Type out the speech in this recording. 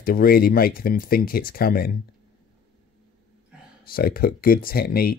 To really make them think it's coming. So put good technique.